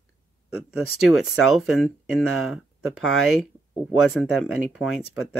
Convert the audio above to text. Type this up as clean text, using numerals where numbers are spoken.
The stew itself in the pie wasn't that many points, but